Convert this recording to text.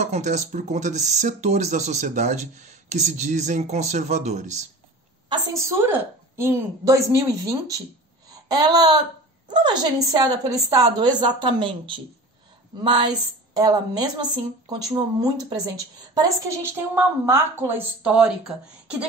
Acontece por conta desses setores da sociedade que se dizem conservadores. A censura em 2020, ela não é gerenciada pelo Estado exatamente, mas ela mesmo assim continua muito presente. Parece que a gente tem uma mácula histórica que